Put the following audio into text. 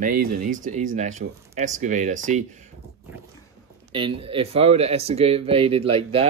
Amazing. He's an actual excavator. See, and if I would have excavated like that,